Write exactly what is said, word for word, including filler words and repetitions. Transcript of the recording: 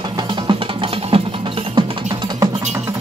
(no speech)